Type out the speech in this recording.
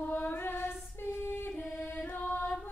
Chorus speeded on.